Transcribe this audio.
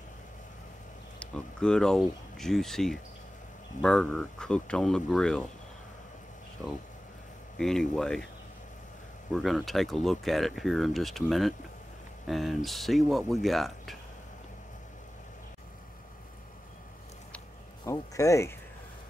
A good old juicy burger cooked on the grill. So anyway, we're going to take a look at it here in just a minute and see what we got. Okay.